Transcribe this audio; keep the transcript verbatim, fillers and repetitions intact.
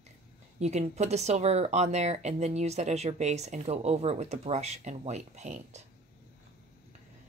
You can put the silver on there and then use that as your base and go over it with the brush and white paint.